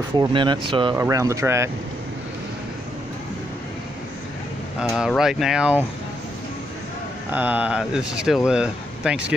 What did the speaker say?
4 minutes around the track. Right now, this is still the Thanksgiving.